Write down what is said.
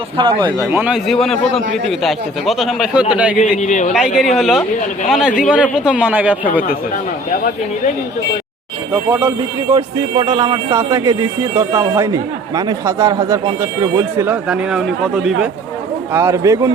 খারাপ হয়ে যায়, মনে হয় জীবনের প্রথম পৃথিবীতে আসতেছে। গত সোমবার 70 টাকা কেজি পাইকারি হলো, মনে হয় জীবনের প্রথম মনে হয় ব্যবসা করতেছে। তো পটল বিক্রি করছি, পটল আমার চাচাকে দিছি, দরদাম হয়নি। মানুষ হাজার হাজার 50 করে বলছিল, জানি না উনি কত দিবে। আর বেগুন।